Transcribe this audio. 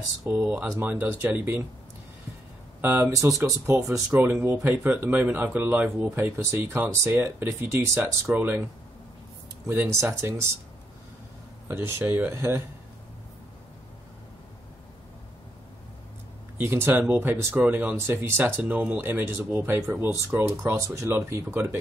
or as mine does, Jellybean. It's also got support for a scrolling wallpaper. At the moment I've got a live wallpaper so you can't see it, but if you do set scrolling within settings, I'll just show you it here. You can turn wallpaper scrolling on, so if you set a normal image as a wallpaper, it will scroll across, which a lot of people got a bit